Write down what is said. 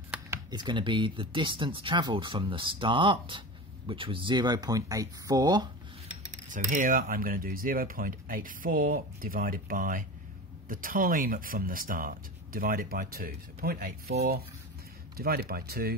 It's going to be the distance travelled from the start, which was 0.84. So here I'm going to do 0.84 divided by the time from the start, divided by 2. So 0.84 divided by 2.